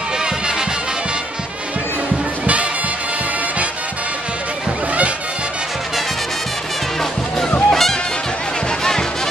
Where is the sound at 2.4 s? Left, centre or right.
Right.